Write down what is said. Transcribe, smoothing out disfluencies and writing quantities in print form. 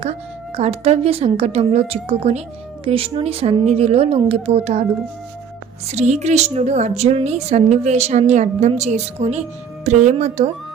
కర్తవ్య సంకటంలో చిక్కుకుని కృష్ణుని సన్నిధిలో లొంగిపోతాడు. శ్రీకృష్ణుడు అర్జునుని సన్నివేశాన్ని అర్థం చేసుకుని ప్రేమతో.